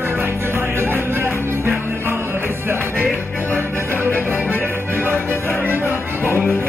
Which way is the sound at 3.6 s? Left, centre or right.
Right.